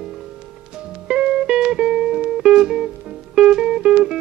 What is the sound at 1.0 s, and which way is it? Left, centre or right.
Music, centre.